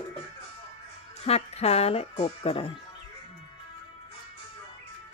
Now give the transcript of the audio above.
หักขาและกบก็ได้